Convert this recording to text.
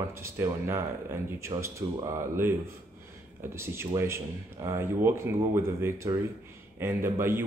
To stay or not, and you chose to leave the situation. You're walking away with a victory, and by you.